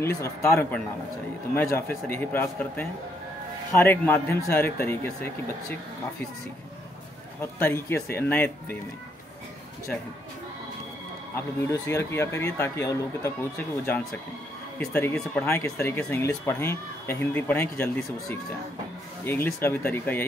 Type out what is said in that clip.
English रफ्तार में पढ़ना आना चाहिए। तो मैं जाफे सर यही प्रयास करते हैं हर एक माध्यम से, हर एक तरीके से कि बच्चे काफ़ी सीखें और तरीके से, नए वे में। जय हिंद। आप लोग वीडियो शेयर किया करिए ताकि और लोगों तक पहुँच सके, वो जान सकें किस तरीके से पढ़ाएं, किस तरीके से इंग्लिश पढ़ें या हिंदी पढ़ें कि जल्दी से वो सीख जाएँ। इंग्लिश का भी तरीका यही।